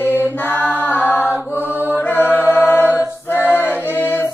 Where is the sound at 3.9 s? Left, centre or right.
Left.